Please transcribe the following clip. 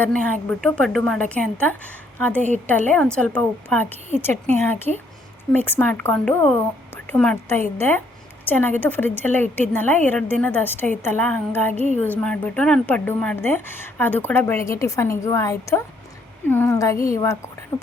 ಒಗ್ಗರಣೆ ಹಾಕಿಬಿಟ್ಟು ಪಡ್ಡು ಮಾಡೋಕ್ಕೆ ಅಂತ ಅದೇ ಹಿಟ್ಟಲ್ಲೇ ಒಂದು ಸ್ವಲ್ಪ ಉಪ್ಪು ಹಾಕಿ, ಚಟ್ನಿ ಹಾಕಿ ಮಿಕ್ಸ್ ಮಾಡಿಕೊಂಡು ಪಡ್ಡು ಮಾಡ್ತಾಯಿದ್ದೆ. ಚೆನ್ನಾಗಿತ್ತು. ಫ್ರಿಜ್ಜಲ್ಲೇ ಇಟ್ಟಿದ್ನಲ್ಲ, 2 ದಿನದ ಅಷ್ಟೇ ಇತ್ತಲ್ಲ, ಹಾಗಾಗಿ ಯೂಸ್ ಮಾಡಿಬಿಟ್ಟು ನಾನು ಪಡ್ಡು ಮಾಡಿದೆ. ಅದು ಕೂಡ ಬೆಳಗ್ಗೆ ಟಿಫನಿಗೂ ಆಯಿತು. ಹಾಗಾಗಿ ಇವಾಗ ಕೂಡ.